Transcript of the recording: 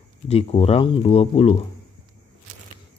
Dikurang 20.